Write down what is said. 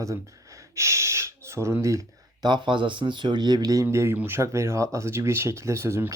Şşş, sorun değil. Daha fazlasını söyleyebileyim diye yumuşak ve rahatlatıcı bir şekilde sözümü.